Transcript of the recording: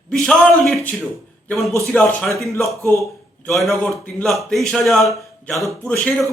বিশাল lead ছিল, যেমন বসিরহাট 3.5 লক্ষ, জয়নগর 3,23,000, যাদবপুরও সেই রকম।